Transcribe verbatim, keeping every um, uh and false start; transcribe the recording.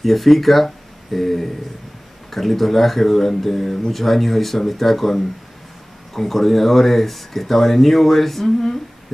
Y Efica. Eh, Carlitos Láger durante muchos años hizo amistad con, con coordinadores que estaban en Newell's. Ujú.